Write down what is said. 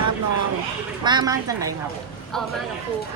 บน้องมาจังไหนครับ เออมากับครู